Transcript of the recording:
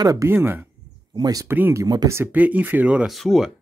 Carabina, uma Spring, uma PCP inferior à sua,